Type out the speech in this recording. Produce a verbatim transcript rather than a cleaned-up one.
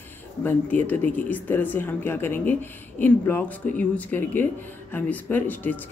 बनती है। तो देखिए इस तरह से हम क्या करेंगे, इन ब्लॉक्स को यूज करके हम इस पर स्टिच।